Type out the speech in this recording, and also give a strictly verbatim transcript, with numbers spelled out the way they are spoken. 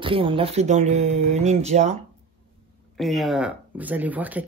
On l'a fait dans le Ninja. Et euh, vous allez voir qu'il y a